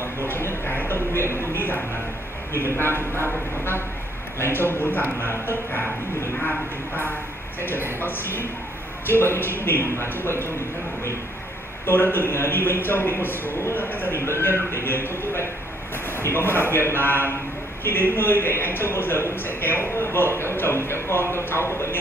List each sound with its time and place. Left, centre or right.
0.0 s a man's voice: left
8.0 s a man's voice: left
11.8 s a man's voice: left
14.2 s music: left
16.1 s a man's voice: left